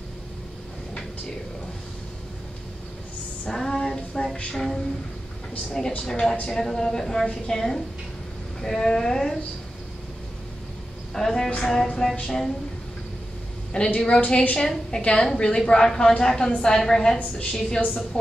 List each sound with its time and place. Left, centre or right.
3.4 s female singing: centre
4.6 s music: centre
5.7 s a woman's voice: centre
11.1 s a woman's voice: centre
13.9 s a woman's voice: left